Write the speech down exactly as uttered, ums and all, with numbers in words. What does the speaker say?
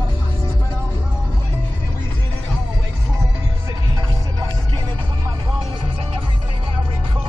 Posse's been on Broadway, and we did it all way. Cruel music. I shed my skin and put my bones into everything I record.